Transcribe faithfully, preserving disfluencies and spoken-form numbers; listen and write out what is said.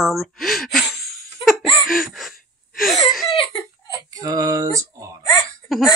Because autumn.